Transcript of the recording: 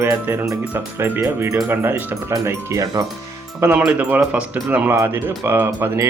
ചെയ്യാത്തവരുണ്ടെങ്കിൽ സബ്സ്ക്രൈബ് ചെയ്യുക. വീഡിയോ കണ്ടാൽ ഇഷ്ടപ്പെട്ടാൽ ലൈക്ക് ചെയ്യുക കേട്ടോ. അപ്പോൾ നമ്മൾ ഇതുപോലെ ഫസ്റ്റത്തെ നമ്മൾ ആദ്യം ഒരു 17.